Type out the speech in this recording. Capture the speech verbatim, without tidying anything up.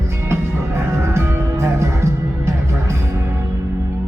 Forever, never, never.